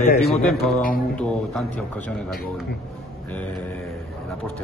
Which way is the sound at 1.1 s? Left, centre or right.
Centre.